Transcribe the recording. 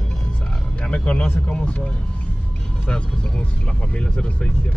Ya me conoce cómo soy. Ya sabes que somos la familia 06 siempre.